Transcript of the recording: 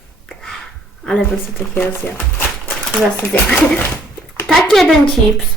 Ale bym sobie takiego zjadł. Zaraz to zjem. Taki jeden chips.